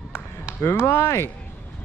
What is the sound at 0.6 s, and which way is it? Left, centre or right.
Speech, left.